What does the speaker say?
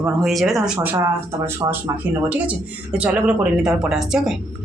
হয়ে যাবে তখন শসা তারপরে সস মাখিয়ে নেবো, ঠিক আছে? তো চলো ওগুলো করে নিই, তারপর পরে আসছি, ওকে।